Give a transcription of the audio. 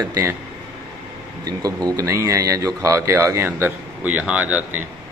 लेते हैं। जिनको भूख नहीं है या जो खा के आ गए अंदर, वो यहाँ आ जाते हैं।